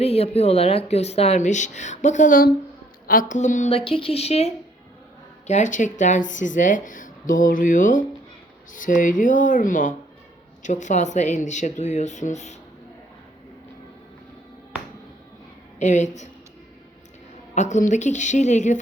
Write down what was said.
Yapıyor olarak göstermiş. Bakalım aklımdaki kişi gerçekten size doğruyu söylüyor mu? Çok fazla endişe duyuyorsunuz. Evet. Aklımdaki kişiyle ilgili.